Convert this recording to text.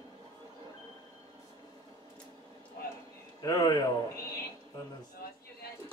Ariel. Then there's.